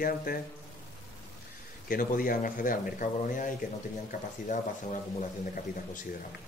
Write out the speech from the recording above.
Que no podían acceder al mercado colonial y que no tenían capacidad para hacer una acumulación de capital considerable.